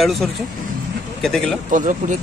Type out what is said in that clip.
ଆଳୁ ସରୁଛି କେତେ କିଲୋ? 15-20।